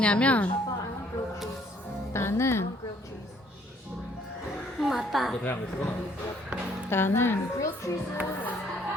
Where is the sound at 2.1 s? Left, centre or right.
Left.